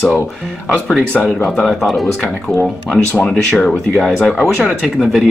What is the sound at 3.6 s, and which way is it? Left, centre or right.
Speech, centre.